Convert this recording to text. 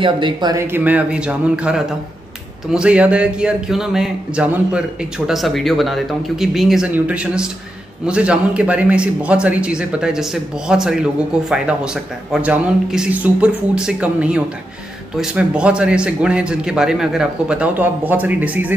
आप देख पा रहे हैं कि मैं अभी जामुन खा रहा था, तो मुझे याद आया कि यार क्यों ना मैं जामुन पर एक छोटा सा वीडियो बना देता हूँ, क्योंकि being as a nutritionist मुझे जामुन के बारे में ऐसी बहुत सारी चीज़ें पता है जिससे बहुत सारे लोगों को फ़ायदा हो सकता है। और जामुन किसी सुपर फूड से कम नहीं होता है। तो इसमें बहुत सारे ऐसे गुण हैं जिनके बारे में अगर आपको पता हो तो आप बहुत सारी डिसीजेज।